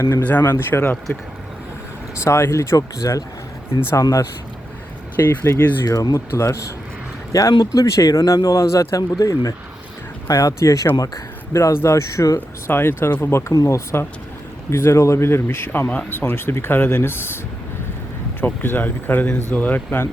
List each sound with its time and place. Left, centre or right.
0.2 s speech: centre
2.2 s speech: left
3.8 s speech: left
5.1 s speech: left
5.5 s speech: left
6.1 s speech: left
7.6 s speech: left
12.7 s speech: left
13.5 s speech: left